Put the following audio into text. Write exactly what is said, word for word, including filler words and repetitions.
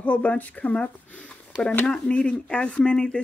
Whole bunch come up, but I'm not needing as many this